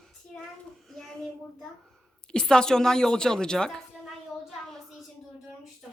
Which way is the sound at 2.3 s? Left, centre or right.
Centre.